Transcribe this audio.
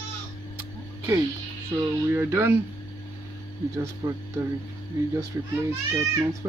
Okay, so we are done. We just replaced that MOSFET.